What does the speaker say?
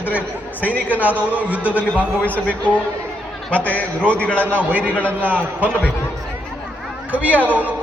ಅಂದರೆ ಸೈನಿಕನಾದವನು ಯುದ್ಧದಲ್ಲಿ ಭಾಗವಹಿಸಬೇಕು, ಮತ್ತೆ ವಿರೋಧಿಗಳನ್ನು, ವೈರಿಗಳನ್ನು ಕೊಲ್ಲಬೇಕು. ಕವಿಯಾದವನು.